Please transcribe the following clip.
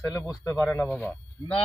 ছেলে বুঝতে পারে না বাবা। না।